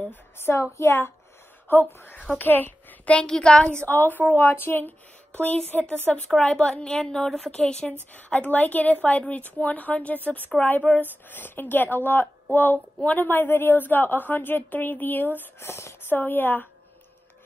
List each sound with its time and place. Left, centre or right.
0.4 s a woman's voice: left
1.7 s a child's voice: left
3.2 s a woman's voice: centre
6.3 s a woman's voice: centre
7.5 s a woman's voice: centre; by 16.0 s left
16.1 s speech: left